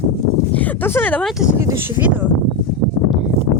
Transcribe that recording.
Пацаны, давайте следующее видео.